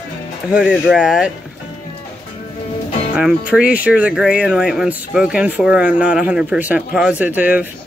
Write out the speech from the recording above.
Hooded rat. I'm pretty sure the gray and white one's spoken for. I'm not 100% positive.